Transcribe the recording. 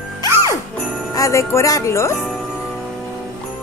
A decorarlos.